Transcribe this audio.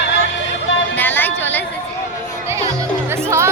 মেলায় চলে এসেছি। সব।